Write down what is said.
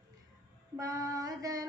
బాధ.